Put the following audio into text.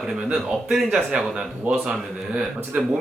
그러면은 엎드린 자세 하거나 누워서 하면은 어쨌든 몸